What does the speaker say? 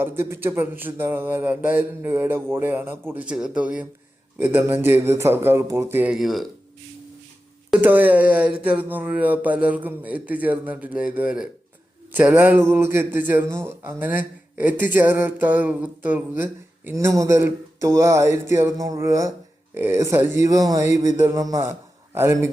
വർദ്ധിപ്പിച്ച പെൻഷൻ തുക 2000 രൂപയുടെ കൂടെയാണ് കുടിശ്ശിക തുകയും വിതരണം ചെയ്ത് സർക്കാർ പൂർത്തിയാക്കിയത്. തുകയായ 1600 രൂപ പലർക്കും എത്തിച്ചേർന്നിട്ടില്ല ഇതുവരെ. ചില ആളുകൾക്ക് എത്തിച്ചേർന്നു. അങ്ങനെ എത്തിച്ചേരാത്തവർക്ക് ഇന്നു മുതൽ തുക 1600 രൂപ സജീവമായി വിതരണം ആരംഭിക്കും.